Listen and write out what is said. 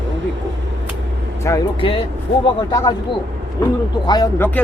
여기도 있고. 자, 이렇게 호박을 따가지고 오늘은 또 과연 몇 개.